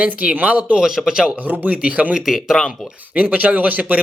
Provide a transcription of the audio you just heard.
Зеленський мало того, що почав грубити і хамити Трампу, він почав його ще.